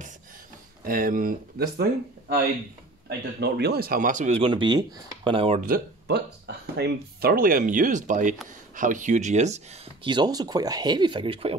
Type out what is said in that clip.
This thing, I did not realise how massive it was going to be when I ordered it, but I'm thoroughly amused by how huge he is. He's also quite a heavy figure. He's quite a